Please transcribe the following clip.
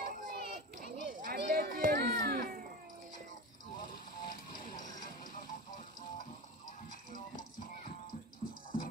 Abeti ye lisusu.